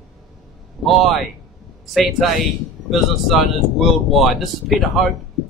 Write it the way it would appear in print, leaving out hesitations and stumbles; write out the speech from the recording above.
Hi, Sante business owners worldwide. This is Peter Hope.